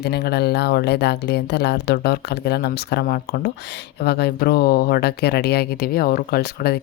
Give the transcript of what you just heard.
ದಿನಗಳೆಲ್ಲ ಒಳ್ಳೇದಾಗಲಿ ಅಂತ ಎಲ್ಲರೂ ದೊಡ್ಡವ್ರ ಕಾಲಿಗೆಲ್ಲ ನಮಸ್ಕಾರ ಮಾಡಿಕೊಂಡು ಇವಾಗ ಇಬ್ಬರು ಹೊರಡೋಕ್ಕೆ ರೆಡಿಯಾಗಿದ್ದೀವಿ. ಅವರು ಕಳ್ಸ್ಕೊಡೋದಕ್ಕೆ.